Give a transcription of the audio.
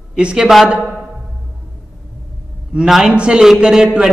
इसके बाद 9 से लेकर